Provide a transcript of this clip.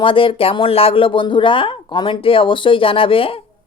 তোমাদের কেমন লাগলো বন্ধুরা কমেন্টে অবশ্যই জানাবে।